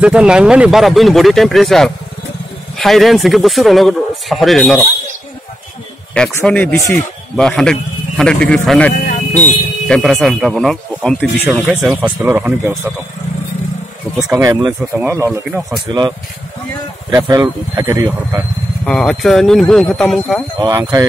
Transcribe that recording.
Jeta nangmani bara bini body temperature high range hingke bwswk rokno sahori re norok? 100 ni bisi ba 100 degree Fahrenheit temperature hwnka bono omtwi bisi hwnkhe chwng hospital rohorni bebostha tongo. Bwskango ambulance bo tongo, logi logi no hospital referral haikhe ri horkha. Acha, nini bumung khe tamo wngkha? O, ang khai.